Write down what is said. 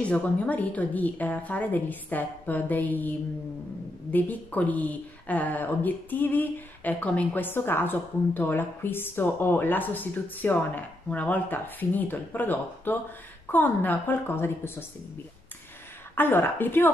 Deciso con mio marito di fare degli step, dei piccoli obiettivi, come in questo caso appunto l'acquisto o la sostituzione, una volta finito il prodotto, con qualcosa di più sostenibile. Allora, il primo